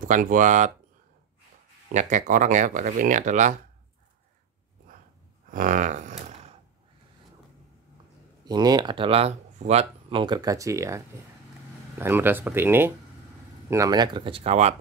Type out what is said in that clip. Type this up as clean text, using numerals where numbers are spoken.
Bukan buat nyekek orang ya, tapi ini adalah, nah, ini adalah buat menggergaji ya. Nah, ini model seperti ini namanya gergaji kawat.